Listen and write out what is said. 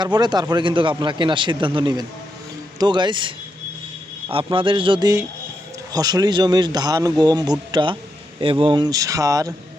তারপরে কিন্তু আপনারা কেনার সিদ্ধান্ত নেবেন। তো গাইস, আপনাদের যদি ফসলি জমির ধান, গম, ভুট্টা এবং সার।